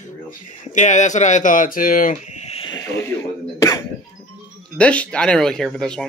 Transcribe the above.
Yeah, that's what I thought too. I told you it wasn't as bad. This, I didn't really care for this one.